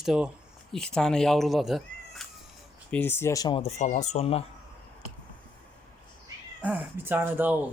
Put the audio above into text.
İşte o iki tane yavruladı. Birisi yaşamadı falan. Sonra bir tane daha oldu.